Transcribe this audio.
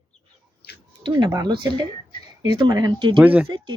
তুমি না ভালো ছেলে, এই যে তোমার এখন টেডি আছে।